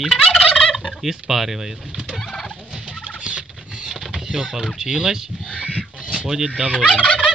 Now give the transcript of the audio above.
И спаривает. Все получилось. Ходит доволен.